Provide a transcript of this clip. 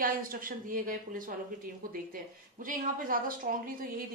क्या इंस्ट्रक्शन दिए गए पुलिस वालों की टीम को, देखते हैं। मुझे यहाँ पे ज्यादा स्ट्रांगली तो यही।